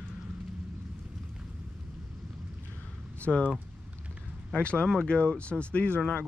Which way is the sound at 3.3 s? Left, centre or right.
Centre.